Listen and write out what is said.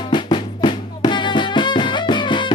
(no speech)